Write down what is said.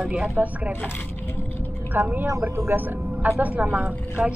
Di atas kereta. Kami yang bertugas atas nama.